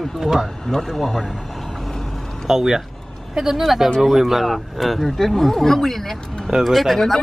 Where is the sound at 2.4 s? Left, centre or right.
Centre.